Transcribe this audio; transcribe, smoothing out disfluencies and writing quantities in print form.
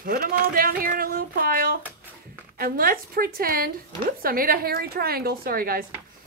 Put them all down here in a little pile. And let's pretend, whoops, I made a hairy triangle. Sorry, guys.